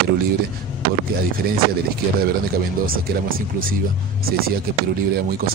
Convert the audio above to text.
Perú Libre, porque a diferencia de la izquierda de Verónica Mendoza, que era más inclusiva, se decía que Perú Libre era muy conservador.